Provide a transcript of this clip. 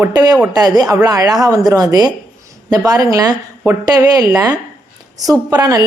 ஒட்டவே ஒட்டாது, அவ்வளோ அழகாக வந்துடும் அது. இந்த பாருங்களேன், ஒட்டவே இல்லை, சூப்பராக நல்லா.